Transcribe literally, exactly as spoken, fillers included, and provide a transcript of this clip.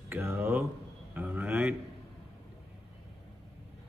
Go. All right.